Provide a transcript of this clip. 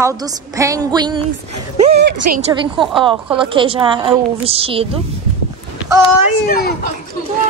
Dos penguins. Gente, eu vim com... Ó, coloquei já o vestido. Oi!